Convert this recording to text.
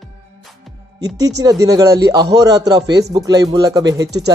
ಇತ್ತೀಚಿನ ದಿನಗಳಲ್ಲಿ ಅಹೋರಾತ್ರ Facebook live ಮೂಲಕವೇ ಹೆಚ್ಚು.